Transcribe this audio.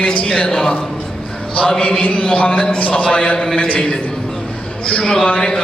Nimetiyle donatın. Habibin Muhammed Mustafa'ya ümmet eyledin. Şu mübarek.